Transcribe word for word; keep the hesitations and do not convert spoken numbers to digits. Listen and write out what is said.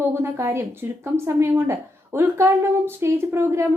പോകുന്ന കാര്യം ചുരുക്കം സമയം കൊണ്ട് ഉദ്ഘാടനവും സ്റ്റേജ് പ്രോഗ്രാമും.